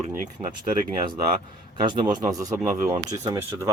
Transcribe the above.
Na 4 gniazda. Każdy można z osobna wyłączyć. Są jeszcze dwa.